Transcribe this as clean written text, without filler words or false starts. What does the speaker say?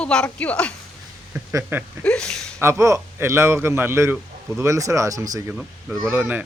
മറയ്ക്കുക. അപ്പോൾ എല്ലാവർക്കും നല്ലൊരു പുതുവത്സരം ആശംസിക്കുന്നു. അതുപോലെ തന്നെ.